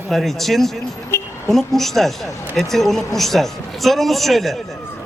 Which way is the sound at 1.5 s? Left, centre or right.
Centre.